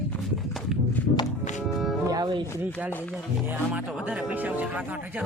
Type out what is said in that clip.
એ આવે 30-40 હજાર. એ આમાં તો વધારે પૈસા આવશે, 7-8 હજાર.